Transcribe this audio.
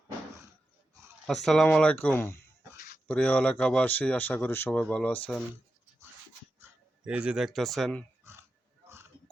আসসালামু আলাইকুম প্রিয় এলাকাবাসী, আশা করি সবাই ভালো আছেন। এই যে দেখতেছেন।